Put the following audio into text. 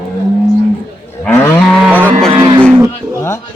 কয় দাঁত বয়স মুরব্বী? হ্যাঁ।